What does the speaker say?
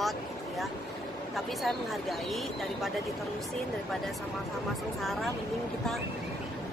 Gitu ya. Tapi saya menghargai, daripada diterusin, daripada sama-sama sengsara, mending kita.